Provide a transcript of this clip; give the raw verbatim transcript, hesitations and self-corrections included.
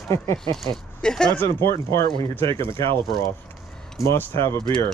That's an important part when you're taking the caliper off. Must have a beer.